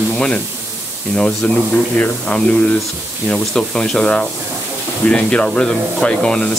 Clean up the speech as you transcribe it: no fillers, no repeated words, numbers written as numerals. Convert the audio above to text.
We've been winning. You know, this is a new group here. I'm new to this. You know, we're still feeling each other out. We didn't get our rhythm quite going in the